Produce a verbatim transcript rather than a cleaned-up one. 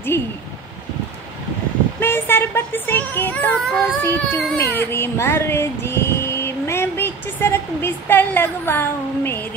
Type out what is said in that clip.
जी। मैं शरबत से के तो को सींचूं मेरी मर्जी, मैं बीच सड़क बिस्तर लगवाऊं मेरी।